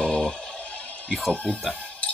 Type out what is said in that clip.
Hijo puta.